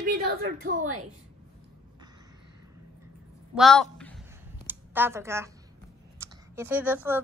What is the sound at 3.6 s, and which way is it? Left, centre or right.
Speech, centre.